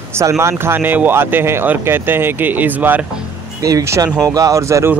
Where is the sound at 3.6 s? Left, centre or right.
Right.